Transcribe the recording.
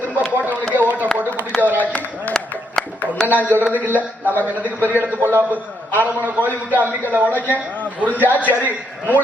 திரும்ப போட்டவனுக்கே ஓட்ட போட்டு குட்டிச்சவராக்கி. ஒண்ணு நான் சொல்றதுக்கு இல்ல, நமக்கு என்னதுக்கு பெரிய இடத்து பொல்லாப்பு. அரமனை கோழி முட்டை அம்மிக்கல்ல உடைக்க புரிஞ்சா சரி.